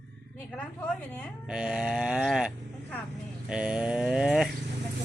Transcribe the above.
นี่กำลังโทรอยู่เนี่ย เออ มันขับนี่ เออ